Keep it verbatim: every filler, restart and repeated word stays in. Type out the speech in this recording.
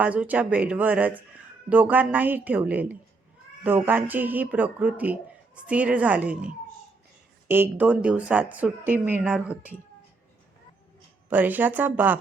बाजूच्या बेडवरच दोघांनाही ठेवलेले. दोघांचीही प्रकृती स्थिर झालेली. एक दोन दिवसात सुट्टी मिळणार होती. परशाचा बाप.